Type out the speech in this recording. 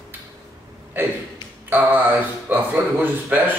É isso. A Flamme Rouge Special.